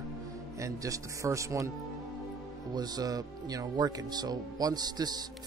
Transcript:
and just the first one was you know, working. So once this